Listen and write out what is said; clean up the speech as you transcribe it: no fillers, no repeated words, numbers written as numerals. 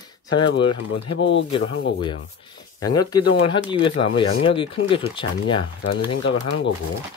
3협을 한번 해보기로 한 거고요. 양옆 기둥을 하기 위해서는 아무래도 양옆이 큰 게 좋지 않냐라는 생각을 하는 거고.